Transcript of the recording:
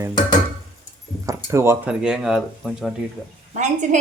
కరెక్ట్గా పోతానికి ఏం కాదు, కొంచెం అటు ఇటుగా. మంచి.